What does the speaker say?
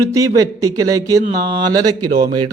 വെട്ടിക്കലേക്ക് 4.5 kilometre.